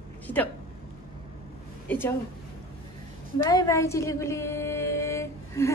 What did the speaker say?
Sito. Icho. Bye bye, Chiliguli.